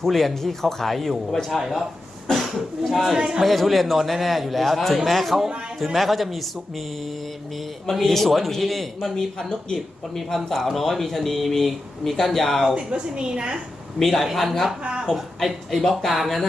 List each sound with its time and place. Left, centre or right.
0.0 s a man's voice: centre
1.5 s speech: centre
2.3 s a sound: centre
3.2 s a woman's voice: centre
3.4 s a man's voice: centre
7.9 s a man's voice: centre
12.7 s a woman's voice: right
14.0 s a man's voice: centre